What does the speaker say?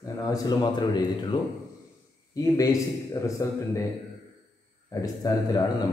ഞാൻ ആവശ്യമുള്ള മാത്രമേ ഇവിടെ എഴുതിയിട്ടുള്ളൂ. ഈ ബേസിക് റിസൾട്ടിന്റെ അടിസ്ഥാനത്തിലാണ്.